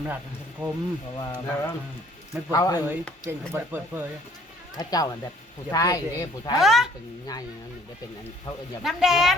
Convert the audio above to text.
สังคม เพราะว่า ไม่เปิดเผย เป็นก็บ่ได้เปิดเผย เขาเจ้าอันแบบผู้ชายเด้ ผู้ชายเป็นใหญ่นั่นได้เป็นอันเขาเอิ้น น้ำแดง